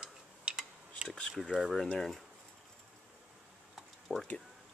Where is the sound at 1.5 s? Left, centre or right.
Centre.